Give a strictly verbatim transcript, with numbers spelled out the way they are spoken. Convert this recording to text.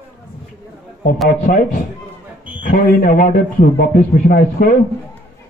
Of outside. Throw in awarded to Baptist Mission High School.